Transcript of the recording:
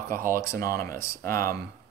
Alcoholics Anonymous.